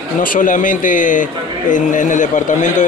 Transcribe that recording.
No solamente en el departamento de